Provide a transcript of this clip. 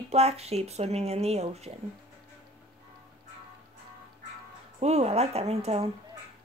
Black sheep swimming in the ocean. Ooh, I like that ringtone.